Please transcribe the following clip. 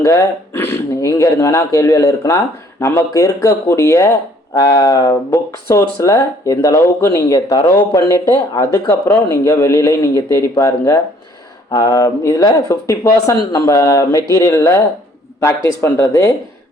இங்கேருந்து வேணால் கேள்விகள் இருக்கலாம். நமக்கு இருக்கக்கூடிய புக் சோர்ஸில் எந்த அளவுக்கு நீங்கள் தரவு பண்ணிவிட்டு அதுக்கப்புறம் நீங்கள் வெளியில நீங்கள் தேடி பாருங்கள். இதில் 50% நம்ம மெட்டீரியலில் ப்ராக்டிஸ் பண்ணுறது.